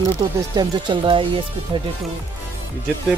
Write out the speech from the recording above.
Bluetooth इस time जो चल रहा है ESP32। जितने।